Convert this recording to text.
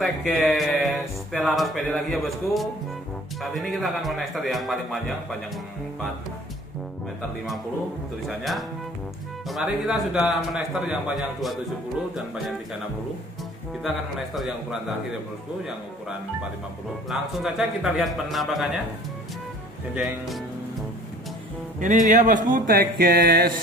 Teges Telaros PD lagi ya bosku. Saat ini kita akan menester yang paling panjang, panjang 4,50 meter tulisannya. Kemarin kita sudah menester yang panjang 270 dan panjang 360. Kita akan menester yang ukuran terakhir ya bosku, yang ukuran 450. Langsung saja kita lihat penampakannya. Jeng. Ini dia bosku, Teges.